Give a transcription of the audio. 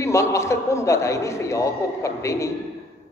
Die man agterkom dat hy nie vir Jakob kan wen nie,